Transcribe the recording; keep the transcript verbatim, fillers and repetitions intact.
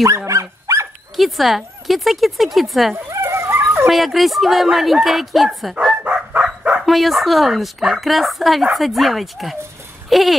Моя. Кица, кица, кица, кица. Моя красивая маленькая кица. Мое солнышко, красавица девочка. Эй!